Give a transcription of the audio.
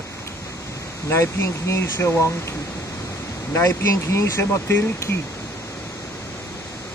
Najpiękniejsze łąki, najpiękniejsze motylki.